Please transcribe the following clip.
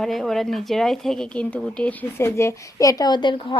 ওরা নিজেরাই থেকে কিন্তু উঠে এসেছে যে এটা ওদের ঘর।